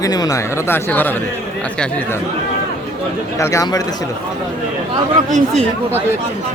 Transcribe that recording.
কিনি মনে হয়, ওরা তো আসে বরাবরই, আজকে আসেনি তাহলে। কালকে আমবাড়িতে ছিল। তারপরে কিনছি, গোটা দুয়েক কিনছি।